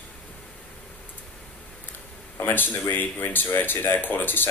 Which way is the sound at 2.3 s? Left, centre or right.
Left.